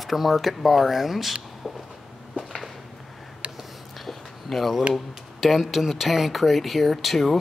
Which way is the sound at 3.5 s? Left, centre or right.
Centre.